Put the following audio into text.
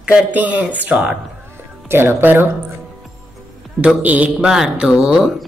करते हैं स्टार्ट। चलो पढ़ो। 2 एक बार 2।